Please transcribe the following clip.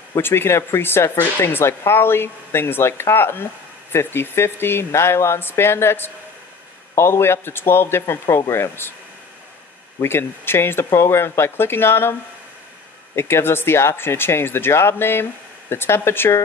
Which we can have preset for things like poly, things like cotton, 50-50, nylon, spandex, all the way up to 12 different programs. We can change the programs by clicking on them. It gives us the option to change the job name, the temperature.